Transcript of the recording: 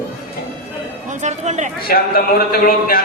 ಶಾಂತ ಮೂರ್ತಿಗಳು, ಜ್ಞಾನ.